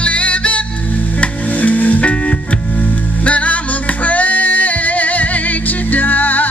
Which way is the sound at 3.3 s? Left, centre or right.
Left.